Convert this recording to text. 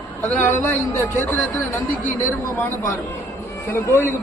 அதனாலதான் இந்த கஷேத்திரத்துல நந்திக்கு நேர்முகமான பார்வை. சில கோயிலுக்கு.